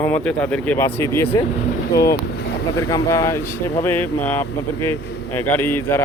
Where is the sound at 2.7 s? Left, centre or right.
Centre.